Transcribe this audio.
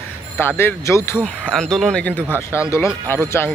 তাদের যৌথ আন্দোলনে কিন্তু ভাষা আন্দোলন আরও চাঙ্গা।